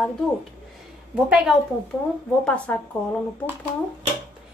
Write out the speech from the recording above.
Do outro. Vou pegar o pompom, vou passar cola no pompom.